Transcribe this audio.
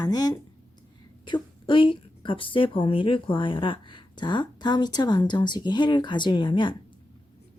Q의 값의 범위를 구하여라. 자, 다음 2차 방정식이 해를 가지려면